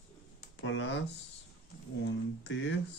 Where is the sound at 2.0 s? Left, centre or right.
Left.